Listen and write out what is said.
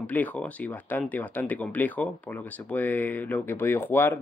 Complejo, sí, bastante, bastante complejo, por lo que se puede, lo que he podido jugar.